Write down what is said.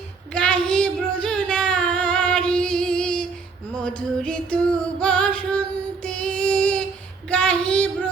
গাহি ব্রজনারী, মধুঋতু বসন্তে গাহি।